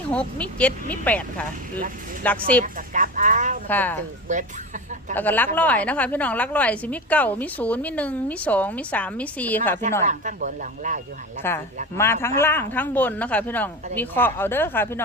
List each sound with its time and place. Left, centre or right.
0.1 s a woman's voice: centre
2.7 s speech: right
3.7 s a woman's voice: centre
4.3 s speech: right
5.1 s a woman's voice: centre
10.1 s speech: right
11.4 s a woman's voice: centre